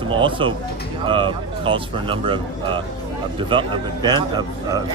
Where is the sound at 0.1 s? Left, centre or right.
Centre.